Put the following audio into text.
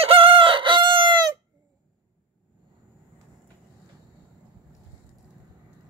(no speech)